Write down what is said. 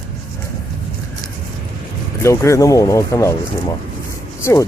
Для україномовного каналу знімав. Всього.